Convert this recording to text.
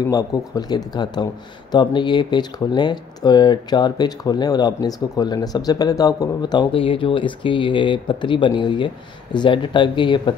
मैं आपको खोल के दिखाता हूँ। तो आपने ये पेज खोलने हैं और 4 पेज खोलने हैं और आपने इसको खोल लेना है। सबसे पहले तो आपको मैं बताऊँ कि ये जो इसकी ये पतरी बनी हुई है, जेड टाइप की ये।